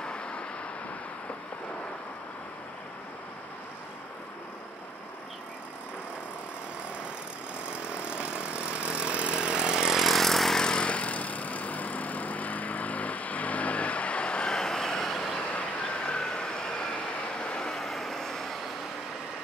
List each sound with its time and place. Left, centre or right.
0.0 s vehicle: left
7.7 s chainsaw: right; by 10.0 s centre
10.0 s vehicle: centre
10.6 s vehicle: left
14.5 s vehicle: centre
15.2 s vehicle: left
16.2 s emergency vehicle: centre
16.4 s vehicle: centre
17.6 s vehicle: centre